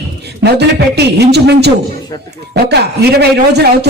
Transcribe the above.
మొదలుపెట్టి ఇంచుమించు ఒక 20 రోజులు అవుతుంది.